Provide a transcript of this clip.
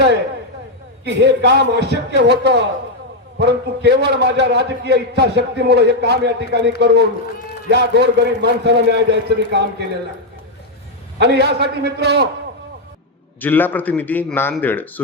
आहे की हे काम अशक्य होतं, परंतु केवळ माझ्या राजकीय इच्छाशक्तीमुळे हे काम या ठिकाणी करून या गोरगरीब माणसाला न्याय द्यायचं मी काम केलेलं आहे. आणि यासाठी मित्र, जिल्हा प्रतिनिधी, नांदेड.